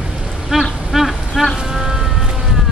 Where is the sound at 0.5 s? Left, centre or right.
Centre.